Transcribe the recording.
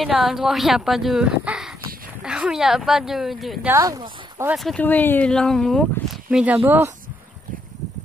L'endroit où il n'y a pas de, où il n'y a pas d'arbres. On va se retrouver là en haut. Mais d'abord,